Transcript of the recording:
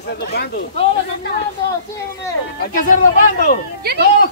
Todos los bando, sígueme. Hay que hacer los bandos. Todos.